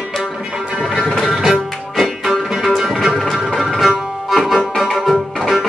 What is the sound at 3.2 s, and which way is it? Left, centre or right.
Music, centre.